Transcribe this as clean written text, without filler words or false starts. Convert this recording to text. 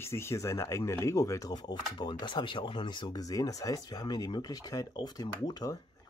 Sich hier seine eigene Lego-Welt drauf aufzubauen. Das habe ich ja auch noch nicht so gesehen. Das heißt, wir haben hier die Möglichkeit auf dem Router, ich